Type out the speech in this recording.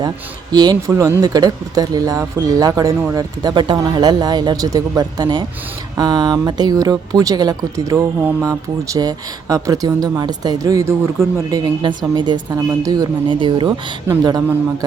ಏನು ಫುಲ್ ಒಂದು ಕಡೆ ಕೂರ್ತಾ ಇರಲಿಲ್ಲ, ಫುಲ್ ಎಲ್ಲ ಕಡೆನೂ ಓಡಾಡ್ತಿದ್ದ. ಬಟ್ ಅವನು ಅಳಲ್ಲ, ಎಲ್ಲರ ಜೊತೆಗೂ ಬರ್ತಾನೆ. ಮತ್ತು ಇವರು ಪೂಜೆಗೆಲ್ಲ ಕೂತಿದ್ರು, ಹೋಮ ಪೂಜೆ ಪ್ರತಿಯೊಂದು ಮಾಡಿಸ್ತಾಯಿದ್ರು. ಇದು ಉರ್ಗುನ್ ಮುರುಡಿ ವೆಂಕಟೇಶ್ವರ ಸ್ವಾಮಿ ದೇವಸ್ಥಾನ ಬಂದು ಇವ್ರ ಮನೆ ದೇವರು, ನಮ್ಮ ದೊಡ್ಡಮ್ಮನ ಮಗ.